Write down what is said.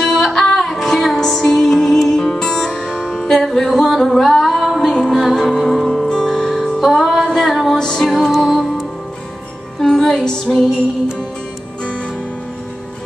I can see everyone around me now. Oh, then won't you embrace me?